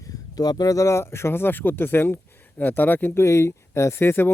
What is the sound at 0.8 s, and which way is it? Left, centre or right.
Speech, left.